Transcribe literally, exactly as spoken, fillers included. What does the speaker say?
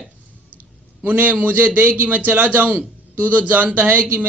उन्हें मुझे दे कि मैं चला जाऊं। तू तो जानता है कि मैं।